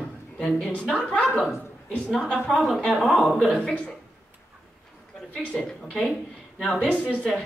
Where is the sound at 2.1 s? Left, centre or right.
Centre.